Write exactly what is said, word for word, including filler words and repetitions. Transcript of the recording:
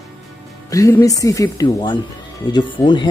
Realme C fifty one ये जो phone है।